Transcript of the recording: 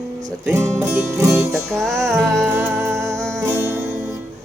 Sa tuwing makikita ka.